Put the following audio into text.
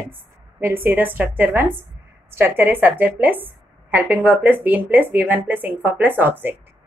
We'll see the structure once. Structure is subject plus helping verb plus been plus V1 plus ing form plus object.